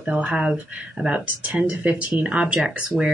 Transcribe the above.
They'll have about 10 to 15 objects where